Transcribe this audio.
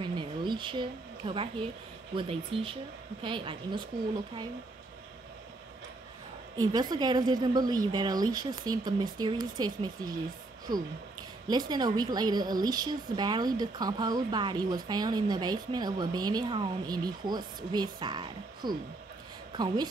That Alicia, okay, right here, was a teacher, okay, like in the school, okay. Investigators didn't believe that Alicia sent the mysterious text messages. True. Less than a week later, Alicia's badly decomposed body was found in the basement of an abandoned home in Detroit's Red Side. True.